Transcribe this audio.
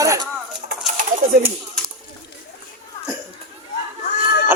একটা ছবি।